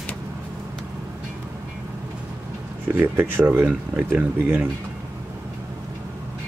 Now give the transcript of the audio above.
Should be a picture of it right there in the beginning.